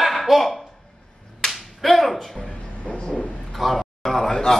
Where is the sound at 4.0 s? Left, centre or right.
Centre.